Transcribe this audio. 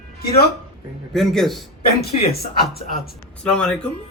কি রোগ? Pancreas. Pancreas. আচ্ছা আচ্ছা। আসসালামু আলাইকুম।